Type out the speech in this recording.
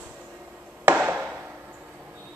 (no speech)